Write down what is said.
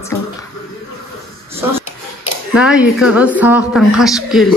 Сабақ. Мына екі қыз сабақтан қашып келді.